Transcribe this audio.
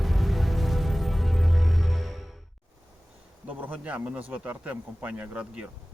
Доброго дня, мене звати Артем, компанія GradGear.